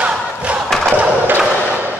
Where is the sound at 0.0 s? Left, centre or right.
Right.